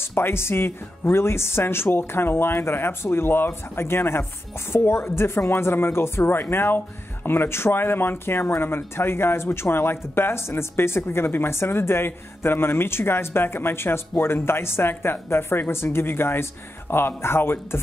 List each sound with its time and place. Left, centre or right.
0.0 s speech: left